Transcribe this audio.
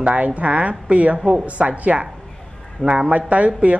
ដែងថាពាហុសច្ចៈណាមិនទៅពា